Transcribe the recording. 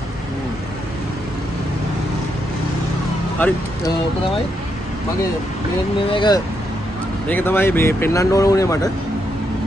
හරි, ඔක තමයි මගේ මේන් මේක. මේක තමයි මේ පෙන්වන්න ඕන වුණේ මට.